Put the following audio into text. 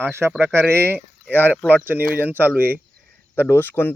अशा प्रकारे या प्लॉटचं नियोजन चालू आहे. तर डोस कोणता?